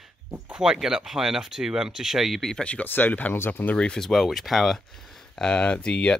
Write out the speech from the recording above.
Quite get up high enough to show you, but you've actually got solar panels up on the roof as well, which power the